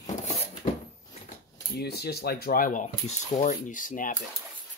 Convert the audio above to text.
It's just like drywall. You score it and you snap it.